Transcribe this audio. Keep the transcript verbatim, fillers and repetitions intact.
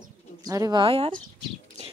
अरे वाह यार।